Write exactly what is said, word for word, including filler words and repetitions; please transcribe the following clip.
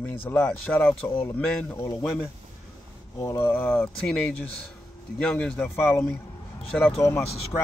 Means a lot. Shout out to all the men, all the women, all the uh, teenagers, the youngins that follow me. Shout out to all my subscribers.